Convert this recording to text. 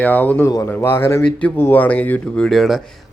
അറിയാവുന്നതുപോലെ വാഹനം വിറ്റ് പോവുകയാണെങ്കിൽ യൂട്യൂബ് വീഡിയോയുടെ